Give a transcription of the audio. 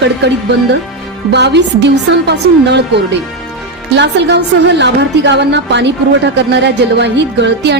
कडकडीत बंद. 22 दिवसांपासून नळ कोरडे. लासलगावसह लाभार्थी गावांना पाणी पुरवठा करणाऱ्या जलवाहिनीत गळती.